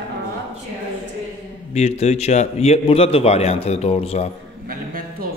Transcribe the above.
1D, 2A. Burada D variantıdır doğru cavab. Müəllim, mən.